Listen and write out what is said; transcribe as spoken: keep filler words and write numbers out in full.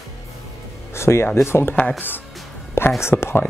So yeah, this one packs, packs a punch.